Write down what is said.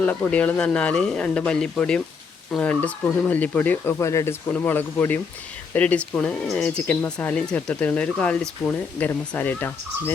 ഉള്ള പൊടികളെന്ന് പറഞ്ഞാൽ 2 മല്ലിപ്പൊടിയും 2 സ്പൂണ് മല്ലിപ്പൊടിയും അതുപോലെ 2 സ്പൂണ് മുളക് പൊടിയും 1 ടീസ്പൂണ് ചിക്കൻ മസാലയും ചേർത്തിട്ടുണ്ട്. ഒരു 1/4 ടീസ്പൂണ് ഗരം മസാല കേട്ടോ. പിന്നെ.